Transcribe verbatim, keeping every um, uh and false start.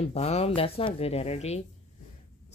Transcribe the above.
Bum, that's not good energy.